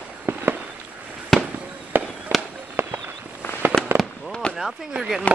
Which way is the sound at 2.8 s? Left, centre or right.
Right.